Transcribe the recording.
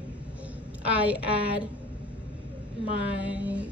I add my